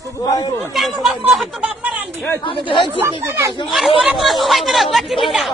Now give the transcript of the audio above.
কেন বাপ মা তোর বাপ মার আনবি? আরে তোরা তোরা সবাই তোরা।